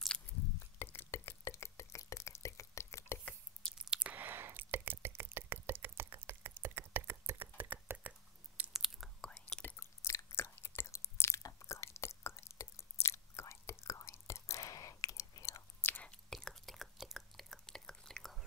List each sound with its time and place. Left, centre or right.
0.3 s biting: centre
0.7 s drip: left
3.7 s chewing: centre
4.1 s a sound: right
8.7 s whispering: centre
9.2 s whispering: centre
9.8 s chewing: left
11.6 s whispering: left
15.8 s whispering: left
16.1 s whispering: centre